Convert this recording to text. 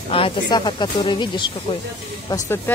А это сахар, который, видишь, какой по 105.